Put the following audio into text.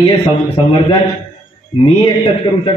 हे संवर्धन मी एकटंच करू शकत.